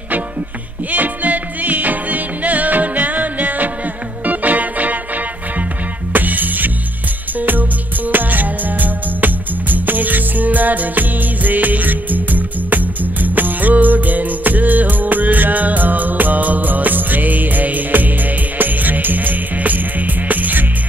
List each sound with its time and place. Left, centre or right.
0.9 s music: right